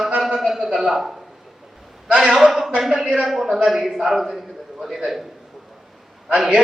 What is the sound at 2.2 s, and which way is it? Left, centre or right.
A man's voice, centre.